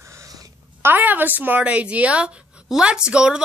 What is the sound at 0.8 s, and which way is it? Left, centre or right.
A woman's voice, right.